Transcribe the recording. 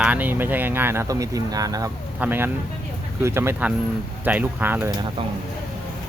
ร้านนี่ไม่ใช่ง่ายๆนะต้องมีทีมงานนะครับถ้าไม่งั้นคือจะไม่ทันใจลูกค้าเลยนะครับ ต้อง